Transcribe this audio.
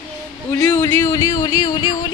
উলি উলি উলি উলি উলি উলি।